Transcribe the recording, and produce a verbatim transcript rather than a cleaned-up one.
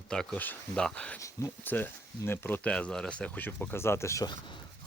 Також, да. Ну, це не про те зараз. Я хочу показати, що.